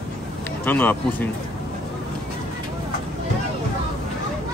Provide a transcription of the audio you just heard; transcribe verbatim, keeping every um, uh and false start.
真的不腥。